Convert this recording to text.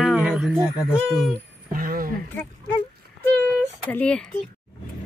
है दुनिया का दस्तूर। चलिए।